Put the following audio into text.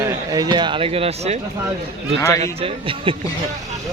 এই যে আরেকজন আসছে, দুধ চা খাচ্ছে।